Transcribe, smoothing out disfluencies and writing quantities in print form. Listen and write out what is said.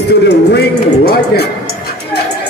To the ring right now.